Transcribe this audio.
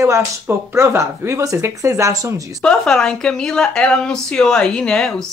Eu acho pouco provável. E vocês, o que é que vocês acham disso? Por falar em Camila, ela anunciou aí, né, o